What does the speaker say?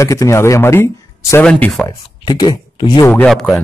कितनी आ गई हमारी 75, ठीक है। तो ये हो गया आपका।